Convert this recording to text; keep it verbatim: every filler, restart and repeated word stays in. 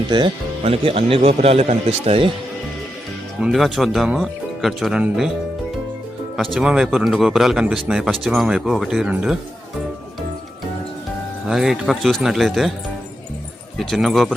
అంటే మనకి అన్ని గోపురాలు కనిపిస్తాయి. ముందుగా చూద్దాము. ఇక్కడ చూడండి, పశ్చిమం వైపు రెండు గోపురాలు కనిపిస్తున్నాయి. పశ్చిమం వైపు ఒకటి, రెండు. అలాగే ఇటుపక్క చూసినట్లయితే ఈ చిన్న గోపురం.